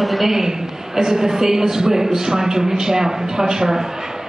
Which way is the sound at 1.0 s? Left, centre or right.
Centre.